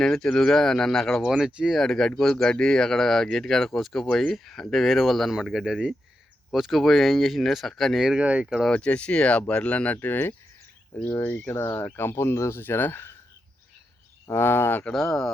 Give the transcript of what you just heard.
నేను తెలుగుగా నన్ను అక్కడ పోనిచ్చి ఆడు గడ్డి అక్కడ గేటు కాడ కోసుకుపోయి, అంటే వేరే వాళ్ళది అనమాట గడ్డి అది కోసుకుపోయి ఏం చేసిండే చక్కగా నేరుగా ఇక్కడ వచ్చేసి ఆ బర్రెలు అన్నట్టు ఇక్కడ కంపౌండ్ చూసారా, అక్కడ.